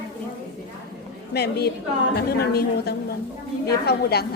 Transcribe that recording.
แม่บีบ มาหื้อมันมีฮูตังบน บีบเข้าฮูดัง